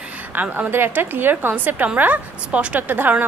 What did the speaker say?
আমাদের একটা clear concept, আমরা স্পষ্ট একটা ধারণা।